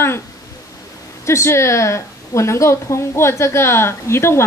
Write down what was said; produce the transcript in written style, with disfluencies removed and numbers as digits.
就是我能够通过这个移动网。